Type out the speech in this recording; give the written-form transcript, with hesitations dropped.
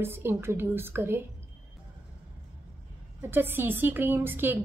Introduce करें। अच्छा, CC creams की एक।